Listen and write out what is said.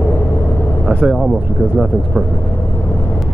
I say almost because nothing's perfect.